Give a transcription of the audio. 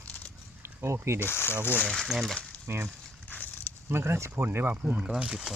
โอ้ พี่เด็กบ่าวภูมิ แม่นบ่ แม่น มันกำลังสิพ่นได้บ่าวภูมิ กำลังสิพ่